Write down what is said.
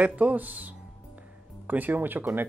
Retos, coincido mucho con